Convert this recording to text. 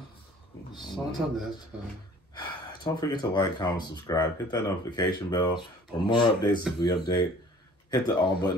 Don't forget to like, comment, subscribe, hit that notification bell for more updates as we update. Hit the all button.